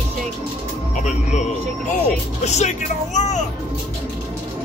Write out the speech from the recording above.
Shake. I'm in love. Shake it, oh, shake it all up.